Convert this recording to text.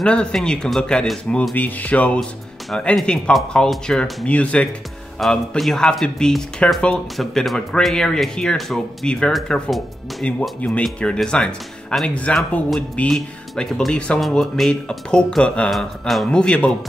Another thing you can look at is movies, shows, anything pop culture, music, but you have to be careful. It's a bit of a gray area here, so be very careful in what you make your designs. An example would be, like I believe someone made a movie about